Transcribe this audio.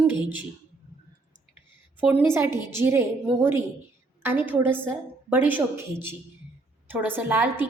घ्यायची. फोडणीसाठी जिरे, मोहरी आणि थोडंसं बडीशोप घ्यायची. थोडंसं लाल.